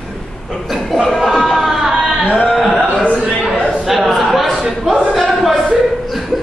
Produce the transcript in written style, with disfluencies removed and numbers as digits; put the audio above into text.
That was a question. Wasn't that a question?